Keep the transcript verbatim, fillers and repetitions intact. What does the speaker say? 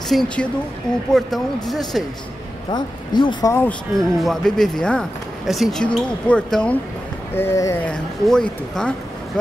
Sentido o portão dezesseis, tá? E o F A U S, o a B B V A, é sentido o portão é, oito, tá?